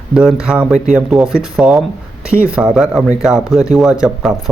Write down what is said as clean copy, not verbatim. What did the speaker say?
เดินทางไปเตรียมตัวฟิตซ้อมที่สหรัฐอเมริกาเพื่อที่ว่าจะปรับส